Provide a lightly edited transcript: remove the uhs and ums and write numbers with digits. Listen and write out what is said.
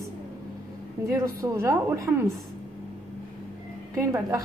نديروا الصوجه والحمص. كاين بعض.